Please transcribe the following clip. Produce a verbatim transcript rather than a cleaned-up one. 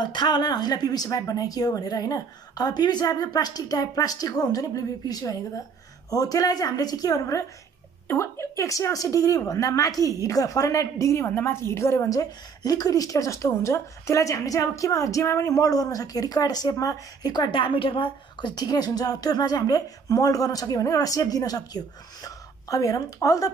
थाहा होला हजुरलाई पिभिसी पाइप भनेको के हो भनेर, होइन? अब पिभिसी पाइप चाहिँ प्लास्टिक टाइप, प्लास्टिकको हुन्छ नि पिभिसी भनेको त हो। त्यसलाई चाहिँ हामीले चाहिँ के गर्नु पऱ्यो, एक सय अस्सी डिग्रीभन्दा माथि हिट गर, फरेनहाइट डिग्रीभन्दा माथि हिट गऱ्यो भने चाहिँ लिक्विड स्टेट जस्तो हुन्छ। त्यसलाई चाहिँ हामीले चाहिँ अब केमा जेमा पनि मोल्ड गर्न सक्यो, रिक्वायर्ड सेपमा, रिक्वायर्ड डायमिटरमा कति थिकनेस हुन्छ, त्यसमा चाहिँ हामीले मोल्ड गर्न सक्यो भने एउटा सेप दिन सकियो। अब हेरौँ, अल the.